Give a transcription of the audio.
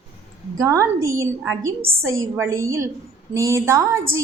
காந்தியின் அகிம்சை வழியில் நேதாஜி.